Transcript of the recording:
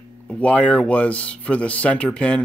Wire was for the center pin.